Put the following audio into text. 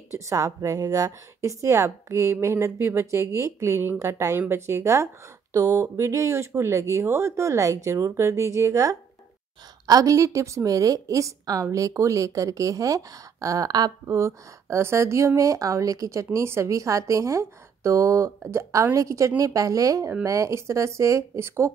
साफ़ रहेगा। इससे आपकी मेहनत भी बचेगी, क्लीनिंग का टाइम बचेगा। तो वीडियो यूजफुल लगी हो तो लाइक ज़रूर कर दीजिएगा। अगली टिप्स मेरे इस आंवले को लेकर के है। आप सर्दियों में आंवले की चटनी सभी खाते हैं, तो आंवले की चटनी पहले मैं इस तरह से इसको